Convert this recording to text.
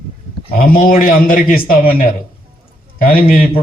అమ్మఒడి అందరికీ ఇస్తామన్నారు, కానీ మీరు ఇప్పుడు.